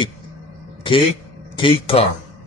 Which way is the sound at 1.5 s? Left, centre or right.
Centre.